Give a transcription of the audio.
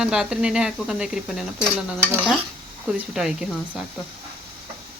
ನಾನು ರಾತ್ರಿ ನೆನೆ ಹಾಕ್ಬೇಕಂದಕ್ರಿಪ್ಪ, ನೆನಪು ಇಲ್ಲ ನನಗೆ. ಕುದಿಸ್ಬಿಟ್ಟಾಳಿಕೆ. ಹಾಂ, ಸಾಕು.